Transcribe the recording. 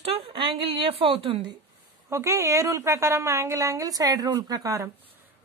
Angle F అవుతుంది. Okay, ఏ rule ప్రకారం? Angle angle side rule ప్రకారం.